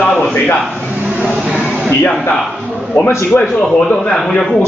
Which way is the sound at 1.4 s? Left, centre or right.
Centre.